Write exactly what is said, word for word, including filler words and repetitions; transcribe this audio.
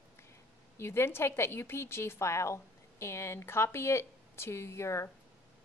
You then take that U P G file and copy it to your